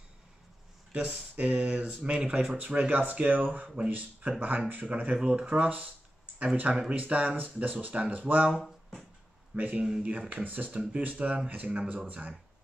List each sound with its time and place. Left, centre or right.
0.9 s speech: right
2.9 s speech: right
9.6 s speech: right
10.7 s speech: right